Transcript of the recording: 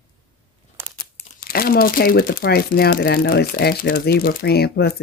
I'm okay with the price now that I know it's actually a zebra print. Plus,